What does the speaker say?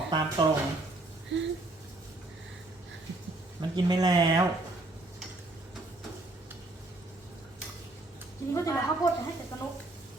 ตามตรง มันกินไปแล้ว ทีนี้ก็จะเหลือข้าวโพดจะให้แต่ตลก